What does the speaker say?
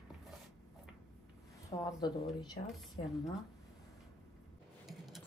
Soğan da doğrayacağız yanına.